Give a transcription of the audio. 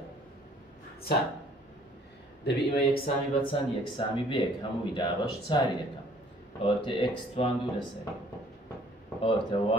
چار. دەبی ئیمە یەکسانی بە چەند؟ یەکسانی بە یەک، هەمووی دابەش چاری دەکەم. ئەوەتە x توان دوو لەسەر، ئەوەتە.